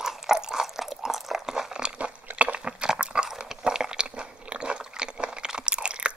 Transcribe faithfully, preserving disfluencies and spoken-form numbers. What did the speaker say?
(no speech)